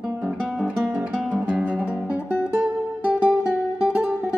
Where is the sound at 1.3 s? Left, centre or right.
Right.